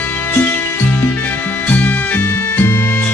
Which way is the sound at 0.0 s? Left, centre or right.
Left.